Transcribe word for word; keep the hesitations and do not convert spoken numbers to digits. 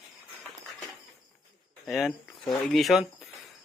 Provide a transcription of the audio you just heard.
Ayan. So ignition.